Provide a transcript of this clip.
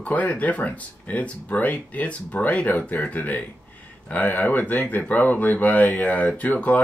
Quite a difference. It's bright. It's bright out there today. I would think that probably by 2 o'clock.